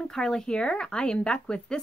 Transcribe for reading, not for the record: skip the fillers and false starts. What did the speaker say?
Carla here. I am back with this